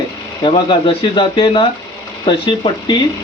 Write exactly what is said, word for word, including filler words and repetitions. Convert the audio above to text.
हे बघा, जशी जाते ना तशी पट्टी.